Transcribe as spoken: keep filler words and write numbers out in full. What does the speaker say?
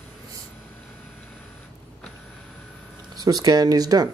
So scan is done.